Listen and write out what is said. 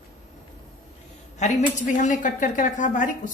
हरी मिर्च भी हमने कट करके रखा है बारीक।